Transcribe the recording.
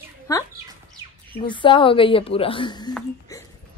हाँ, गुस्सा हो गई है पूरा।